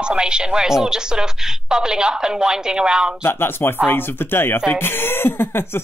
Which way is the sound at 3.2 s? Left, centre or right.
Left.